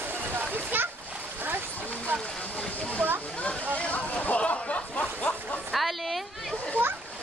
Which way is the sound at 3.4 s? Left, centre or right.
Left.